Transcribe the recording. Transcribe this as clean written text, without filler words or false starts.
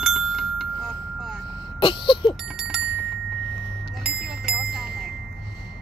Well, hold on. Let me see what they all sound like.